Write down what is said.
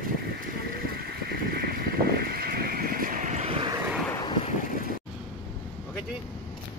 Oke cuy.